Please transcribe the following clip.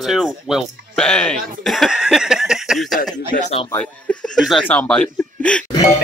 Two will bang. Use that sound bite. Use that sound bite.